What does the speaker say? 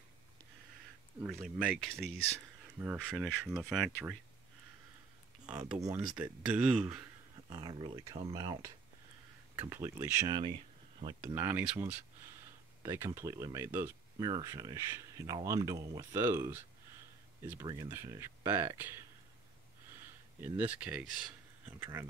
Really make these mirror finish from the factory. The ones that do really come out completely shiny, like the 90s ones, they completely made those mirror finish. And all I'm doing with those is bringing the finish back. In this case, I'm trying